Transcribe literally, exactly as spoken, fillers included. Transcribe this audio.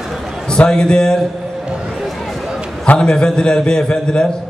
Saygıdeğer hanımefendiler, beyefendiler.